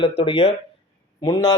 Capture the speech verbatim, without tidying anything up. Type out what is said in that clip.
முன்னாள்.